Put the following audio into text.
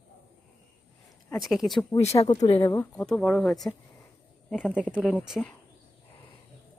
আজকে কিছু পুঁই শাকও তুলে নেব, কত বড় হয়েছে, এখান থেকে তুলে নিচ্ছি।